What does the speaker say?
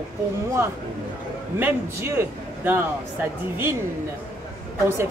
Pour moi, même Dieu, dans sa divine conception,